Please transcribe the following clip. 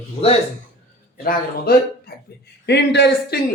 বোঝা গেছে? এটা আগের মতোই থাকবে। ইন্টারেস্টিং।